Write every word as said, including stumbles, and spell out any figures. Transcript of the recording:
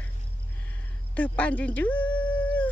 Từ ban chứ chứ.